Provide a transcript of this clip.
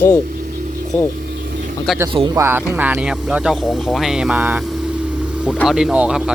คก มันก็จะสูงกว่าทุ่งนานี่ครับ แล้วเจ้าของเขาให้มา ขุดเอาดินออกครับเขา